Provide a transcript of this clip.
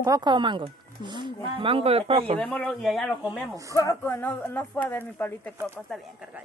¿Coco o mango? Mango de coco. Llevémoslo y allá lo comemos. Coco, no fue a ver mi palito de coco, está bien cargado.